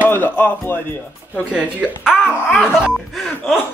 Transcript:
That was an awful idea. Okay, if you... Ow! Ow!